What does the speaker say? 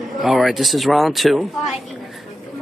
All right, this is round two.